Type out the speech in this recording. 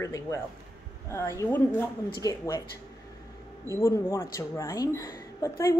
Really well. You wouldn't want them to get wet. You wouldn't want it to rain, but they